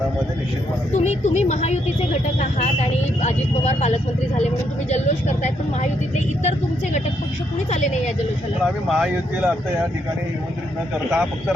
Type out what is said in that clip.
मध्ये निश्चितपणे. तुम्ही महायुतीचे घटक आहात आणि अजित पवार पालकमंत्री झाले म्हणून तुम्ही जल्लोष करतायत, पण महायुतीतले इतर तुमचे घटक पक्ष कुणीच आले नाही या जल्लोषाला. पण आम्ही महायुतीला आता या ठिकाणी निमंत्रित न करता फक्त.